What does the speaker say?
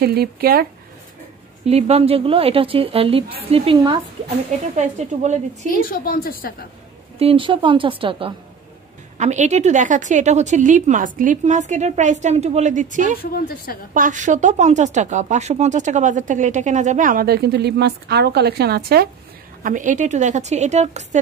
Lip care lip balm যেগুলো, এটা হচ্ছে lip sleeping mask. আমি এটার প্রাইসটা একটু বলে দিচ্ছি, 350 টাকা। 350 টাকা। আমি এটা একটু দেখাচ্ছি, এটা হচ্ছে lip mask. Lip mask এটার প্রাইসটা আমি একটু বলে দিচ্ছি, 550 টাকা। 550 টাকা। 550 টাকা বাজার থাকলে এটা কেনা যাবে। আমাদের কিন্তু লিপ মাস্ক আরো কালেকশন আছে। আমি এটা একটু দেখাচ্ছি, এটার।